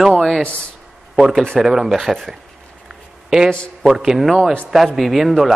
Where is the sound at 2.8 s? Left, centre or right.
Centre.